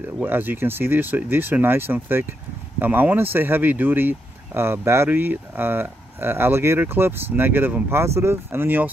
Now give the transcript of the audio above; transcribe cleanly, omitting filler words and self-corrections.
As you can see, these are nice and thick. I want to say heavy duty battery alligator clips, negative and positive. And then you also